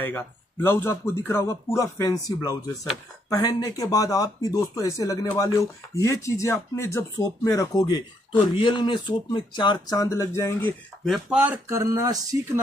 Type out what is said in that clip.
आएगा। ब्लाउज आपको दिख रहा होगा, पूरा फैंसी ब्लाउज है सर। पहनने के बाद आप भी दोस्तों ऐसे लगने वाले हो। ये चीजें अपने जब शॉप में रखोगे तो रियल में शॉप में चार चांद लग जाएंगे। व्यापार करना सीखना।